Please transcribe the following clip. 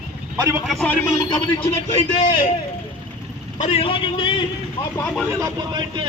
మరి ఒక్కసారి మనం గమనించినట్లయితే, మరి ఎలాగండి మా పాపాలు ఎలా పోతాయంటే?